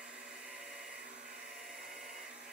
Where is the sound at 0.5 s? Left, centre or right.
Centre.